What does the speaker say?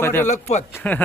માટે લખપત.